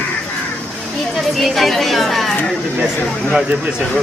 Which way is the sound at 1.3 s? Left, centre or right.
Centre.